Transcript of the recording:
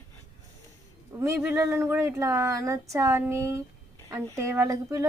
మీ పిల్లలను కూడా ఇట్లా అనొచ్చా అని అంటే వాళ్ళకి పిల్లలు.